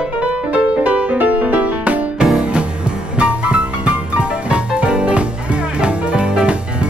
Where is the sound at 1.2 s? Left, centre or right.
Right.